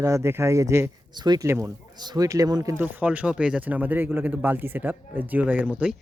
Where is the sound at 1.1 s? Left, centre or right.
Right.